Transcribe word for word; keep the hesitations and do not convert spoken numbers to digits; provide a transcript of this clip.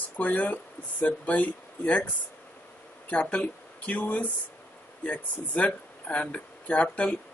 Square z by x, capital Q is X Z and capital.